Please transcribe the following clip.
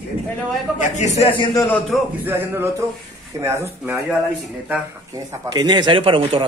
Y aquí estoy haciendo el otro, que me va a llevar la bicicleta aquí en esta parte. Que es necesario para un motor.